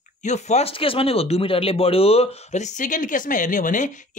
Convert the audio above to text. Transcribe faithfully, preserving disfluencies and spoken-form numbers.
यो first case भनेको दुई मिटरले बढ्यो र सेकेन्ड केसमा हेर्ने हो भने।